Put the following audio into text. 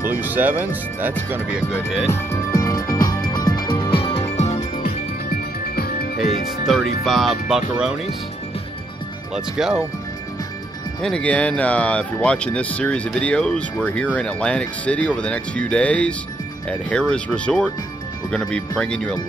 Blue sevens, that's going to be a good hit. Pays 35 buckaronis. Let's go. And again, if you're watching this series of videos, we're here in Atlantic City over the next few days at Harrah's Resort. We're going to be bringing you a